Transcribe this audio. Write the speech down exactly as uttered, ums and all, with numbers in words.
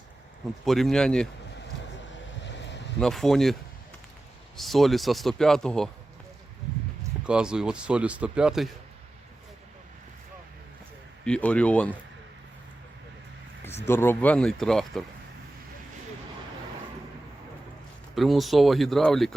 В порівнянні на фоні Соліса сто п'ятого показую, от Соліс сто п'ять і Оріон. Здоровенний трактор. Примусова гідравліка.